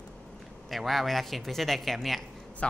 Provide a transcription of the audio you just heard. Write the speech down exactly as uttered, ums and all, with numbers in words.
แต่ว่าเวลาเขียน phasor diagram เนี่ย